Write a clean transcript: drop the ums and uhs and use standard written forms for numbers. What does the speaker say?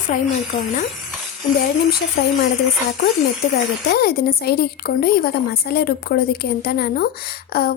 Fry ಮಾಡ್ಕೊಳ್ಳೋಣ. ಒಂದು 2 ನಿಮಿಷ ಫ್ರೈ ಮಾಡಿದ್ರೆ ಸಾಕು, ಅದು ಮೆತ್ತಗಾಗುತ್ತೆ. ಇದನ್ನು ಸೈಡಿಗೆ ಇಟ್ಕೊಂಡು ಇವಾಗ ಮಸಾಲೆ ರುಬ್ಕೊಳ್ಳೋದಕ್ಕೆ ಅಂತ ನಾನು.